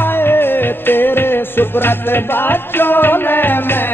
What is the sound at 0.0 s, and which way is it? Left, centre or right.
Music, left.